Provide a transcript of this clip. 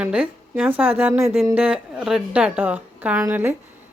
ഞാൻ സാധാരണ ഇതിന്റെ റെഡാട്ടോ കാണൽ.